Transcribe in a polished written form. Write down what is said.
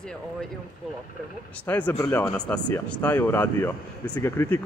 Ovo, imam full opremu. Šta je zabrljao Anastasija? Šta je uradio? Jesi ga kritikovala?